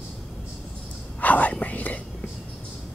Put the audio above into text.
how I made it.